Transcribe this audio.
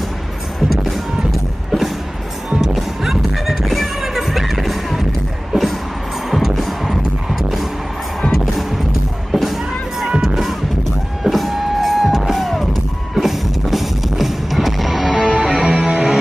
I'm coming for y'all in the back.